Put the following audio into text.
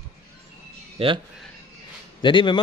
Ya. Jadi memang.